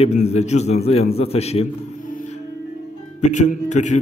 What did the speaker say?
Cebinizde, cüzdanınızda, yanınızda taşıyın. Bütün kötülük